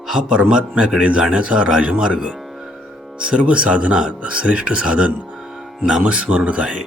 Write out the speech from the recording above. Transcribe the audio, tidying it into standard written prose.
हा परमात्म्याकडे जाण्याचा राजमार्ग. सर्व साधनात श्रेष्ठ साधन नामस्मरणच आहे.